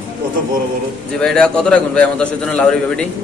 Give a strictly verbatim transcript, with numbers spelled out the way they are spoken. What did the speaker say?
কত বড় বড়। জি ভাই, এটা কত রাখবেন ভাই আমার দর্শকের জন্য লাহোরি বেবিটি?